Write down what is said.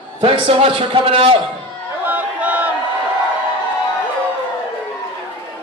Thanks so much for coming out. You're welcome.